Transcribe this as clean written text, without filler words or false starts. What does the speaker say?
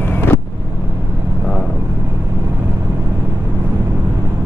(no speech)